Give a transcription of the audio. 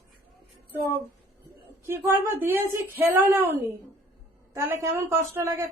তো কি করবো, দিয়েছি, খেলো না উনি, তাহলে কেমন কষ্ট লাগে।